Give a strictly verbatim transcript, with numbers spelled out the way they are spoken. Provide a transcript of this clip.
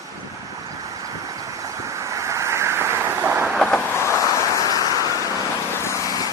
(no speech)